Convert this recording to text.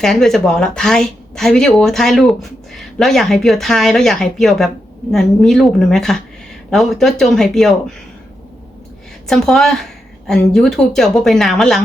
ฟนเปียวจะบอกแล้วถ่ายถ่ายวิดีโอถ่ายรูป แล้วอยากให้เปียวถ่ายแล้วอยากให้เปียวแบบนั้นมีรูปหน่อยไหมคะแล้วก็จมให้เปียว จำเพาะ อัน YouTube เจ้าบ่ไปหน้ามาหลัง